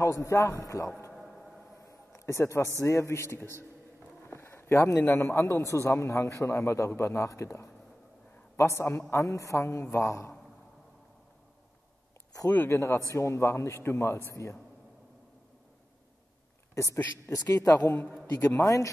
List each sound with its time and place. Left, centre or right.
0.2 s speech: left
1.1 s a sound: centre
1.8 s a man's voice: left
4.3 s a sound: left
5.0 s a man's voice: left
12.4 s speech: left
12.7 s a man's voice: left
16.7 s speech: left
18.6 s speech: left